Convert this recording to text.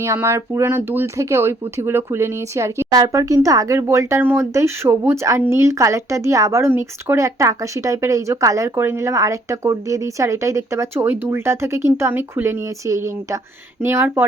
আমার পুরানো দুল থেকে ওই পুঁথিগুলো খুলে নিয়েছি আর কি। তারপর কিন্তু আগের বোলটার মধ্যেই সবুজ আর নীল কালারটা দিয়ে আবারও মিক্সড করে একটা আকাশি টাইপের এই যে কালার করে নিলাম, আর একটা কোট দিয়ে দিয়েছি। আর এটাই দেখতে পাচ্ছ ওই দুলটা থেকে কিন্তু আমি খুলে নিয়েছি এই রিংটা। নেওয়ার পর।